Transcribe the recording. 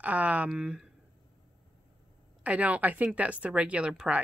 I think that's the regular price.